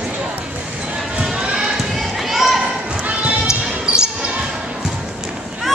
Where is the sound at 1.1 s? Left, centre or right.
Centre.